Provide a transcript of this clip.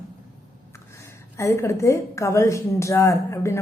அதுக்கடுத்து கவல்கின்றார் அப்படின்னு.